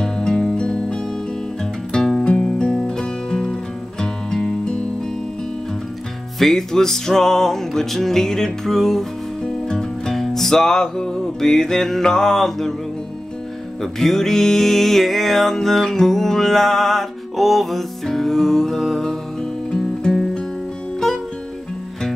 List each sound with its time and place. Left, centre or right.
0.0 s music: centre
6.4 s music: centre
13.9 s music: centre